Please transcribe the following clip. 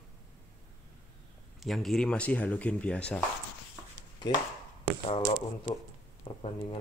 Yang kiri masih halogen biasa. Oke, kalau untuk perbandingan.